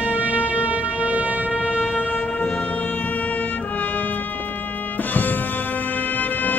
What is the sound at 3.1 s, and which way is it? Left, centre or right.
Music, left.